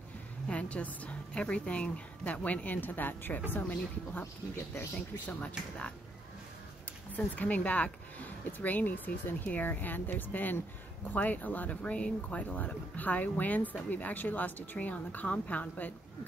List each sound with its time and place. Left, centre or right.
0.5 s speech: left
7.1 s speech: left